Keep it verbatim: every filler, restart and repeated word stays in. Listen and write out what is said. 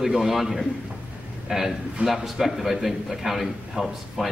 Going on here? And from that perspective, I think accounting helps finance.